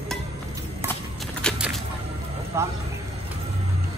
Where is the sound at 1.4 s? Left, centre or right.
Centre.